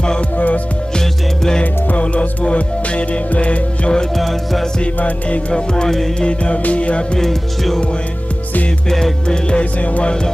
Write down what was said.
Smokers, dressed in black, polo sport, red and black Jordans. I see my nigga Marlon in the VIP chewing. Sit back, relax and watch.